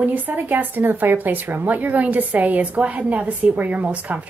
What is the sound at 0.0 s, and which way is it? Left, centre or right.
A woman's voice, right.